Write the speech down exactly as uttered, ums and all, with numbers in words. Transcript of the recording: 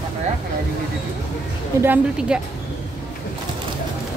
Udah ambil tiga.